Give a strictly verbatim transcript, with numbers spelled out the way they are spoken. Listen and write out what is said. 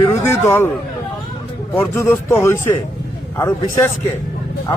বিৰোধী দল পৰ্যুদস্ত হৈছে আৰু বিশেষকে।